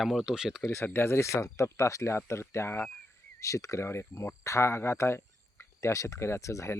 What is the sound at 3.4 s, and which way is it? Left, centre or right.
Speech, left.